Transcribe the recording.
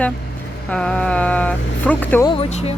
Фрукти, овочі.